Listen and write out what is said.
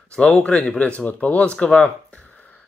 Слава Украине! Привет всем от Полонского.